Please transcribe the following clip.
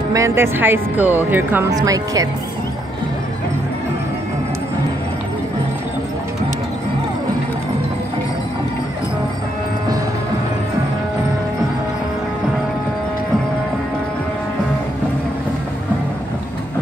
Mendez High School. Here comes my kids.